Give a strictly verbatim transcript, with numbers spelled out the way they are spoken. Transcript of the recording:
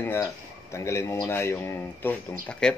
Nga, tanggalin mo muna yung to, itong takip.